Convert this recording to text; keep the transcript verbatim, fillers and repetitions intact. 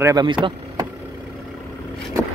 रहे हैं अब हम इसका।